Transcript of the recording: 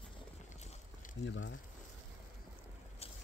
Ano ba?